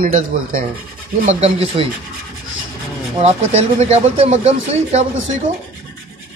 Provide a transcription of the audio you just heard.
Needles बोलते हैं। ये मग्गम की सुई। और आपको तेलुगु में क्या बोलते हैं? मग्गम सुई। क्या बोलते हैं सुई को?